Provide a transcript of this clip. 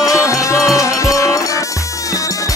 Hello, hello.